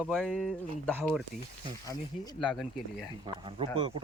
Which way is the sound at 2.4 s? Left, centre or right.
Centre.